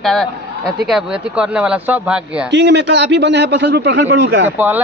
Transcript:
अथी करने वाला सब भाग गया। किंग मेकर आप ही बने हैं बसंतपुर प्रखंड प्रमुख का। पहले।